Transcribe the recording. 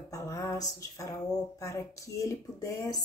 Palácio de Faraó para que ele pudesse.